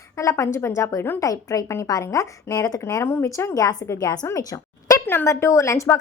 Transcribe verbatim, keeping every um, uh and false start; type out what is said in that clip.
நல்லா பஞ்சு பஞ்சாக போயிடும். டைப் ட்ரை பண்ணி பாருங்கள். நேரத்துக்கு நேரமும் மிச்சம், கேஸுக்கு கேஸும் மிச்சம். Tip number two, lunch box.